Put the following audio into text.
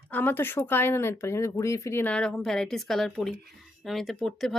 আমার তো শোকায় না নেল পালিশ, আমি তো ঘুরিয়ে ফিরিয়ে নানা রকম ভ্যারাইটিস কালার পরি, আমি তো পরতে ভালো।